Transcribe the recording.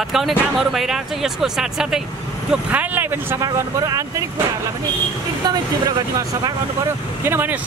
भत्काउने कामहरू भइरहेको छ। यसको साथसाथै त्यो फाइललाई पनि सफा गर्नु पर्यो, आन्तरिक कुराहरूलाई पनि एकदमै तीव्र गतिमा सफा गर्नु पर्यो। किनभने।